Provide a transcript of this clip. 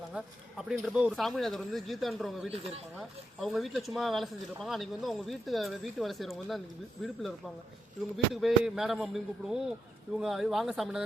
அப்படின்றப்ப ஒரு சாமிநாதர் வந்து கீதான்றவங்க வீட்டுக்கு இருப்பாங்க. அவங்க வீட்டில் சும்மா வேலை செஞ்சுட்டு இருப்பாங்க. அன்றைக்கி வந்து அவங்க வீட்டு வேலை செய்கிறவங்க வந்து அன்றைக்கி விடுப்பில் இருப்பாங்க. இவங்க வீட்டுக்கு போய் மேடம் அப்படின்னு கூப்பிடுவோம். இவங்க வாங்க சாமிநாதர்.